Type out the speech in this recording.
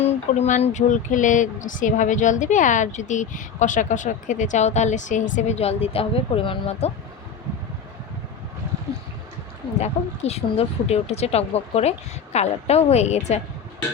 পরিমাণ ঝোল খেলে সেভাবে জল দিবে, আর যদি কষা কষা খেতে চাও তাহলে সে হিসেবে জল দিতে হবে পরিমাণ মতো। দেখো কি সুন্দর ফুটে উঠেছে টকবক করে, কালারটাও হয়ে গেছে।